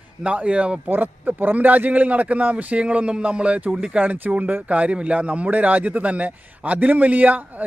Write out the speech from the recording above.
പുറം രാജ്യങ്ങളിൽ നടക്കുന്ന വിഷയങ്ങളൊന്നും നമ്മൾ ചൂണ്ടിക്കാണിച്ചുകൊണ്ട് കാര്യമില്ല. നമ്മുടെ രാജ്യത്ത് തന്നെ അതിലും വലിയ